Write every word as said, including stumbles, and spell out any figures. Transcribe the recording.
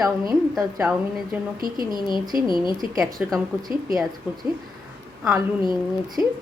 Chowmein. তা চাউমিনের জন্য কী কী নিয়ে নিয়েছি? নিয়ে নিয়েছি ক্যাপসিকাম কুচি, পেঁয়াজ কুচি, আলু নিয়ে নিয়েছি।